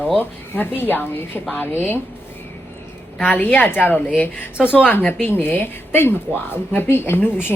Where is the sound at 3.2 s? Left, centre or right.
Left.